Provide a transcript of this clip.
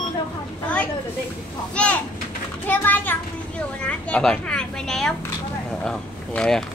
เฮ้ย เจ๊ แค่ว่ายังมีอยู่นะแต่มันหายไปแล้ว อ้าวไงอ่ะ?